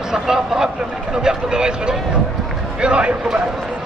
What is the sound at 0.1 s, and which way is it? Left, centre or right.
A man's voice, centre.